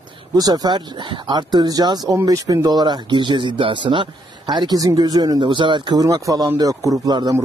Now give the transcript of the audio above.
Bu sefer arttıracağız, 15.000 dolara gireceğiz iddiasına. Herkesin gözü önünde. Bu sefer kıvırmak falan da yok gruplarda.